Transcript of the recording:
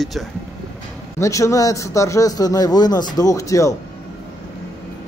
Начинается торжественный вынос двух тел.